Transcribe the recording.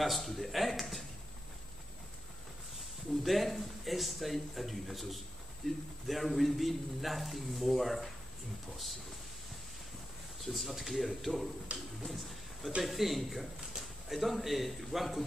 To the act, uden estai adynatos. There will be nothing more impossible. So it's not clear at all what it means. But I think, one could